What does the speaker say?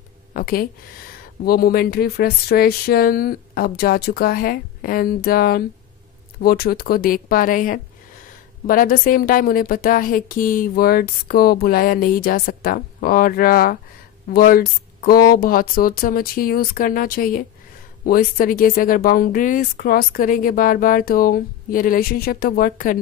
Okay, वो momentary frustration अब जा चुका है एंड वो ट्रुथ को देख पा रहे हैं, but at the same time उन्हें पता है कि वर्ड्स को भुलाया नहीं जा सकता और वर्ड्स को बहुत सोच समझ के यूज़ करना चाहिए। वो इस तरीके से अगर बाउंड्रीज क्रॉस करेंगे बार बार तो ये रिलेशनशिप तो वर्क करने।